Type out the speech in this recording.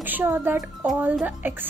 Make sure that all the excess